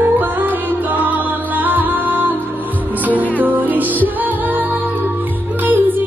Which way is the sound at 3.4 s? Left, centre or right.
Right.